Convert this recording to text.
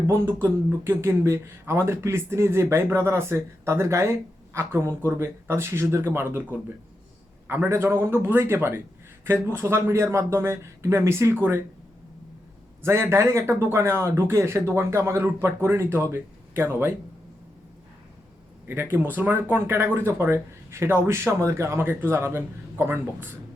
বন্দুক কিনবে, আমাদের ফিলিস্তিনি যে ভাই ব্রাদার আছে তাদের গায়ে আক্রমণ করবে, তাদের শিশুদেরকে মারধর করবে। আমরা এটা জনগণকে বুঝাইতে পারি ফেসবুক সোশ্যাল মিডিয়ার মাধ্যমে কিংবা মিছিল করে। যাইয়া ডাইরেক্ট একটা দোকানে ঢুকে সে দোকানকে আমাকে লুটপাট করে নিতে হবে কেন ভাই? এটা কি মুসলমানের কোন ক্যাটাগরিতে পড়ে সেটা অবশ্যই আমাকে একটু জানাবেন কমেন্ট বক্সে।